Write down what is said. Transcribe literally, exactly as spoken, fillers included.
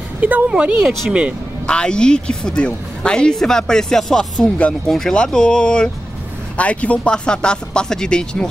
E dá uma horinha, time. Aí que fudeu. Aí você vai aparecer a sua sunga no congelador. Aí que vão passar taça, pasta de dente no